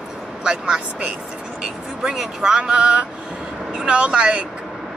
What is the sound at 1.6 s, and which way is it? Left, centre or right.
Speech, centre.